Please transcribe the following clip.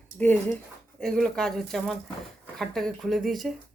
দিয়েছে, এগুলো কাজ হচ্ছে। আমার খাটটাকে খুলে দিয়েছে।